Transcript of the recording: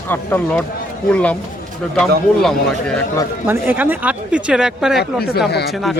8টা লট করলাম, দাম বললাম ওনাকে 1 লাখ। মানে এখানে 8 পিসের একবারে এক লটের দাম হচ্ছে না?